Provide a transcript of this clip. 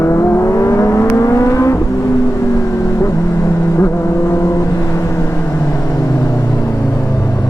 (no speech)